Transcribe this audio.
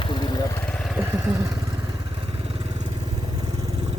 สุรินทร์ครับ